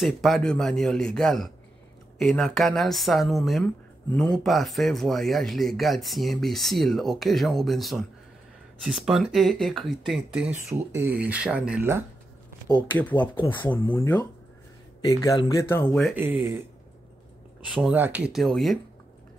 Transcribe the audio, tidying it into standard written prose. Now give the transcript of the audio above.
Se pa de manyè legal. E nan kanal sa nou menm, nou pa fè vwayaj legal ti enbesil, ok Jean Robenson. Sispann e ekri tenten sou e chanèl la, ok, pou ap konfonn moun yo. Egal m gentan wè e son raketè w ye.